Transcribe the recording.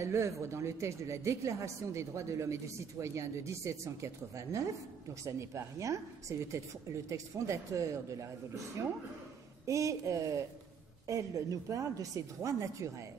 L'œuvre dans le texte de la Déclaration des droits de l'homme et du citoyen de 1789, donc ça n'est pas rien, c'est le texte fondateur de la Révolution, et elle nous parle de ces droits naturels.